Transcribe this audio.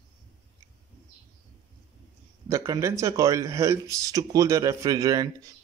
The condenser coil helps to cool the refrigerant.